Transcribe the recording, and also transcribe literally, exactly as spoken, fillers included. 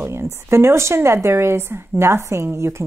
The notion that there is nothing you can